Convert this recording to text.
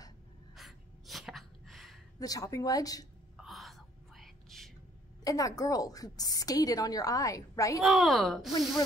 Yeah. The chopping wedge? Oh, the wedge. And that girl who skated on your eye, right? Oh. When you were